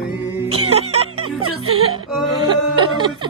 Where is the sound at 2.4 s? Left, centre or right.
Centre.